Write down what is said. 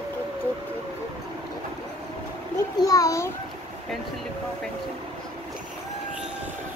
ये क्या है? पेंसिल दिखाओ, पेंसिल।